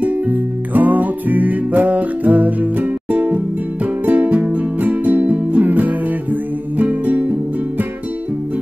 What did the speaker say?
Quand tu partages mes nuits.